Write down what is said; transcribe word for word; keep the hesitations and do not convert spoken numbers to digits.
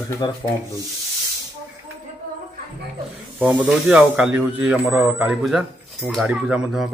ସେ ତାର ପମ୍ପ ଦେଉଛି, ପମ୍ପ ଦେଉଛି। ଆଉ କାଲି ହେଉଛି ଆମର କାଳୀ ପୂଜା, ମୁଁ ଗାଡ଼ି ପୂଜା ମଧ୍ୟ।